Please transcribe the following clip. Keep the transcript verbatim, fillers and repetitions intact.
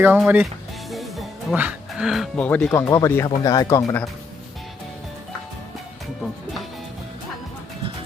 กล้องมาดิ ว่า บอกว่าดีกล่องก็ว่าดีครับผมอยากอายกล่องไปนะครับ ผม